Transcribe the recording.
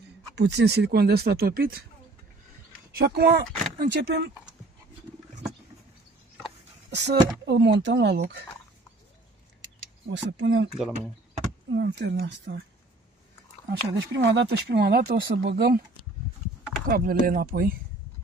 Puțin silicon de ăsta topit. Și acum începem să îl montăm la loc. O să punem De la mine. Lanterna asta. Așa, deci prima dată și prima dată o să băgăm cablurile înapoi.